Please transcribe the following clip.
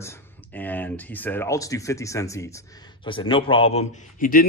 And he said, I'll just do 50 cents each. So I said, no problem. He didn't.